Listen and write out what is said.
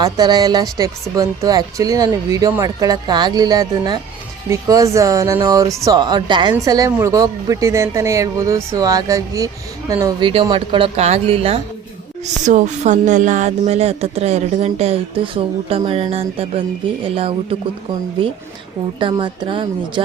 ಆ ಥರ ಎಲ್ಲ ಸ್ಟೆಪ್ಸ್ ಬಂತು. ಆ್ಯಕ್ಚುಲಿ ನಾನು ವೀಡಿಯೋ ಮಾಡ್ಕೊಳ್ಳೋಕ್ಕಾಗಲಿಲ್ಲ ಅದನ್ನು, because ನಾನು ಅವರು ಡ್ಯಾನ್ಸಲ್ಲೇ ಮುಳುಗೋಗ್ಬಿಟ್ಟಿದೆ ಅಂತಲೇ ಹೇಳ್ಬೋದು. ಸೊ ಹಾಗಾಗಿ ನಾನು ವೀಡಿಯೋ ಮಾಡ್ಕೊಳ್ಳೋಕ್ಕಾಗಲಿಲ್ಲ. ಸೊ ಫನ್ ಎಲ್ಲ ಆದಮೇಲೆ ಹತ್ತತ್ರ 2 ಗಂಟೆ ಆಯಿತು. ಸೊ ಊಟ ಮಾಡೋಣ ಅಂತ ಬಂದ್ವಿ. ಎಲ್ಲ ಊಟಕ್ಕೆ ಕೂತ್ಕೊಂಡ್ವಿ. ಊಟ ಮಾತ್ರ ನಿಜ.